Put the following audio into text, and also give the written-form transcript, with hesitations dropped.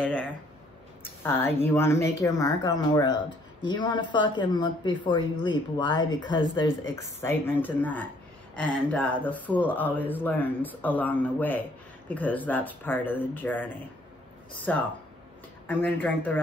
You want to make your mark on the world. You want to fucking look before you leap. Why? Because there's excitement in that. And the fool always learns along the way, because that's part of the journey. So I'm going to drink the rest.